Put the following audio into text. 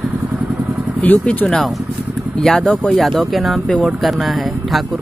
UP चुनाव, यादव को यादव के नाम पे वोट करना है, ठाकुर।